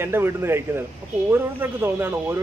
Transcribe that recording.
എന്റെ വീട്ടിൽ നിന്ന് കഴിക്കുന്നത്. അപ്പോൾ ഓരോരുത്തർക്ക് തോന്നുകയാണ് ഓരോ.